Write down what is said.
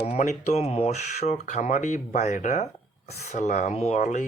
সম্মানিত মৎস্য খামারি ভাইরা, আসসালামু।